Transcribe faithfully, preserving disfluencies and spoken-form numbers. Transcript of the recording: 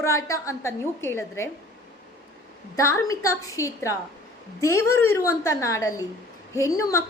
ಹೋರಾಟ ಅಂತ ನೀವು ಕೇಳಿದ್ರೆ, ಧಾರ್ಮಿಕ ಕ್ಷೇತ್ರ, ದೇವರು ಇರುವಂಥ ನಾಡಲ್ಲಿ ಹೆಣ್ಣು ಮಕ್ಕಳು.